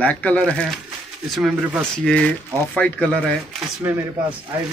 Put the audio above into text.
Black colour है, इसमें मेरे पास ये of white colour है, इसमें मेरे पास।